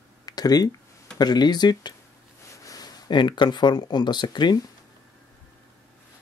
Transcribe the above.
3, release it and confirm on the screen.